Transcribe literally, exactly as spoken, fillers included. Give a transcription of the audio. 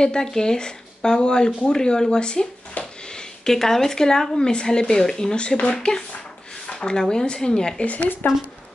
Que es pavo al curry o algo así, que cada vez que la hago me sale peor y no sé por qué. Os la voy a enseñar. Es esta.